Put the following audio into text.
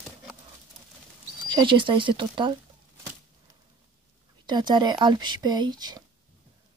Și acesta este total. Uitați, are alb și pe aici.